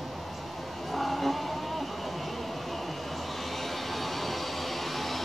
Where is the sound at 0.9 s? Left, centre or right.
Centre.